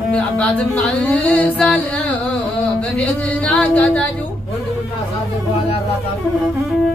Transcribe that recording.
አባትም አልሳለው በቤትና አቃጣጩ። ወንድምና አሳልፈዋል አራጣጩ።